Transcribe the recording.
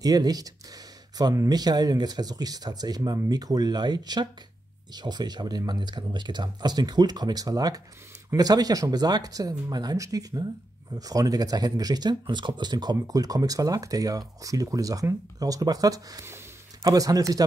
Irrlicht von Michael, und jetzt versuche ich es tatsächlich mal, Mikolajczak. Ich hoffe, ich habe dem Mann jetzt kein Unrecht getan. Aus dem Kult Comics Verlag. Und jetzt habe ich ja schon gesagt, mein Einstieg, ne? Freunde der gezeichneten Geschichte. Und es kommt aus dem Kult Comics Verlag, der ja auch viele coole Sachen rausgebracht hat. Aber es handelt sich dabei